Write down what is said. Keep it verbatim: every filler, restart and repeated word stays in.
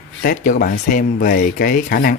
Test cho các bạn xem về cái khả năng.